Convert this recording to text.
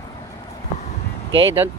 Okay, don't.